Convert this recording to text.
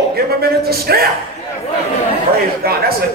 Give him a minute to step. Praise God. That's a